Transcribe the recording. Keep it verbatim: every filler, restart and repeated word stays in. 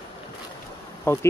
Hầu.